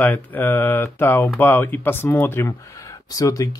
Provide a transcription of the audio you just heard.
Сайт Taobao и посмотрим все-таки.